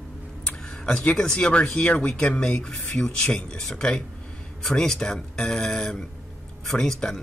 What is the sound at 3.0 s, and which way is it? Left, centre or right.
Speech, centre.